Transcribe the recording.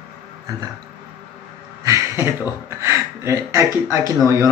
なんだ、秋の夜。